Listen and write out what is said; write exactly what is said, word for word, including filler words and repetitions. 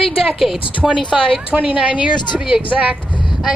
Three decades, twenty-five, twenty-nine years to be exact, I